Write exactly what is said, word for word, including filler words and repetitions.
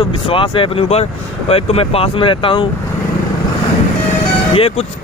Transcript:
विश्वास है अपने ऊपर, और एक तो मैं पास में रहता हूँ। ये कुछ।